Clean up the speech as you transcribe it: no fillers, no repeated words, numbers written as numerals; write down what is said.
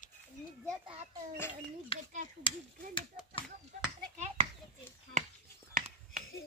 ନିଜଟା। ନିଜଟା।